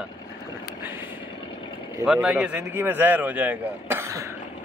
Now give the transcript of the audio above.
वरना ये जिंदगी में जहर हो जाएगा।